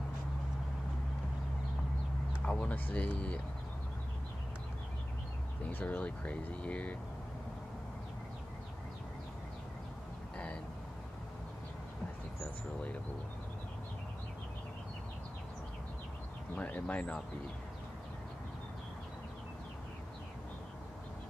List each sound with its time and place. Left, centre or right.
2.4 s speech: centre
5.7 s speech: left
16.5 s speech: centre